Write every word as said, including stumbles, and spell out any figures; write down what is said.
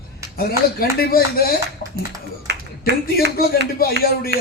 அதனால கண்டிப்பாக இதை டென்த் இயருக்குள்ள கண்டிப்பாக ஐயாவுடைய.